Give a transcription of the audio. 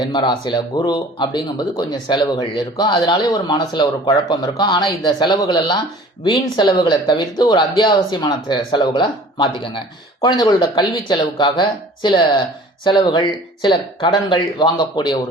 ஜென்மராசியில் குரு அப்படிங்கும்போது கொஞ்சம் செலவுகள் இருக்கும். அதனாலே ஒரு மனசில் ஒரு குழப்பம் இருக்கும். ஆனால் இந்த செலவுகளெல்லாம் வீண் செலவுகளை தவிர்த்து ஒரு அத்தியாவசியமான செலவுகளை மாற்றிக்கோங்க. குழந்தைகளோட கல்வி செலவுக்காக சில செலவுகள், சில கடன்கள் வாங்கக்கூடிய ஒரு